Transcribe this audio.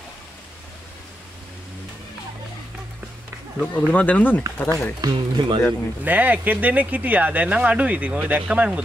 ඔබතුමා දැනුම් දුන්නේ කතා කරේ. නෑ, එකෙක් දෙන්නෙක් හිටියා. දැන් නම් අඩුයි. ඉතින් ඔය දැක්කමයි හුඟ.